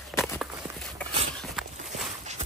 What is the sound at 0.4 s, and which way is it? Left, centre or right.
Walk, centre.